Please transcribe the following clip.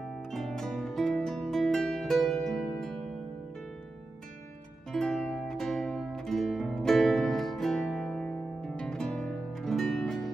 (no speech)